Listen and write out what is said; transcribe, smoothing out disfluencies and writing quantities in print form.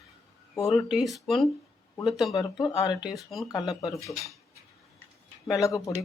1 teaspoon உளுத்தம்பருப்பு, 1/2 teaspoon கடலப்பருப்பு, மிளகு பொடி.